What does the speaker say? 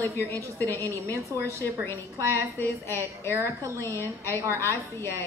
If you're interested in any mentorship or any classes at Arica Lynn, Arica.